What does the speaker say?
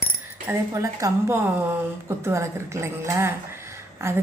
அதே போல் கம்பம் குத்து விளக்கு இருக்கு இல்லைங்களா, அது.